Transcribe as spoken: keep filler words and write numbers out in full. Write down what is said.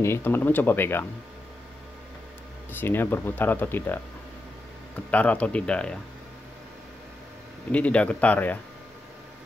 Teman-teman coba pegang. Di sini berputar atau tidak, getar atau tidak ya. Ini tidak getar ya.